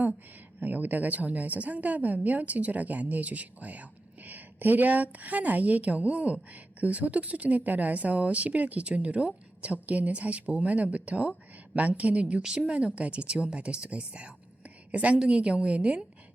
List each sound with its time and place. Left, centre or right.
0.6 s a woman's voice: right